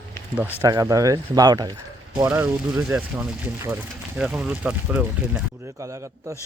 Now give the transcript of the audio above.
10 টাকা দামের, 12 টাকা। কড়া রোদ উঠেছে আজকে অনেকদিন পরে, এরকম রোদ চট করে ওঠে না। দূরের কালাকাত্তা।